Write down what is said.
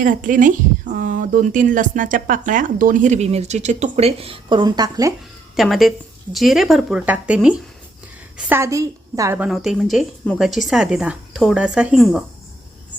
घातली नाही. 2-3 लसणाच्या पाकळ्या, 2 हिरवी मिरचीचे तुकडे करून टाकले. त्यामध्ये जिरे भरपूर टाकते मी. साधी डाळ बनवते, म्हणजे मुगाची साधी डाळ. थोडासा हिंग.